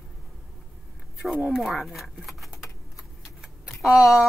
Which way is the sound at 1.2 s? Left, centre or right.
Right.